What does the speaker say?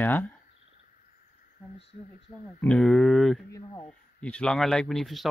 Ja? Dan is het nog iets langer. Nee. 3,5. Iets langer lijkt me niet verstandig.